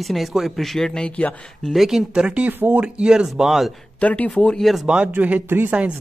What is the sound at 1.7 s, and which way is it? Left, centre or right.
Speech, centre.